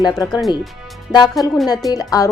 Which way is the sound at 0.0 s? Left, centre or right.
Centre.